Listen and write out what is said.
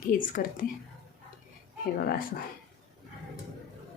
हेच करते. हे बघा असं.